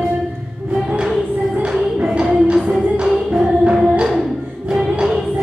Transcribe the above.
गडरी सजली, गडरी सजली ग, गडरी.